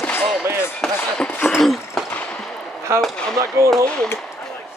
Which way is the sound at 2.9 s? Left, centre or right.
Right.